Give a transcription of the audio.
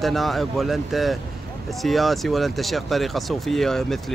نائب ولا أنت سياسي ولا أنت شيخ طريقة صوفية مثلي.